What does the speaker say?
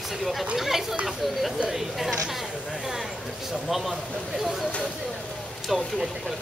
先分かってる。はい、そうです、そうです。だったらいいね。はい。さあ、ママなんだ。そうそうそうそう。じゃあ今日はどっから。